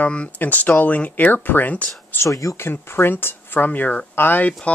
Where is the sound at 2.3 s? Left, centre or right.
Left.